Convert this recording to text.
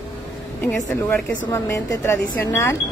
En este lugar que es sumamente tradicional.